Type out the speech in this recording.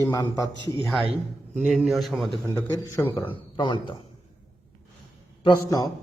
মান পাচ্ছি, ইহাই নির্ণেয় সমদ্বিখণ্ডকের সমীকরণ প্রমাণিত। প্রশ্ন।